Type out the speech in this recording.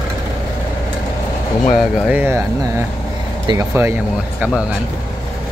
Cũng gửi ảnh tiền cà phê nha mọi người, cảm ơn ảnh.